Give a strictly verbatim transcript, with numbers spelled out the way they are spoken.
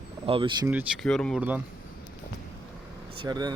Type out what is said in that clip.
Abi şimdi çıkıyorum buradan. İçeride.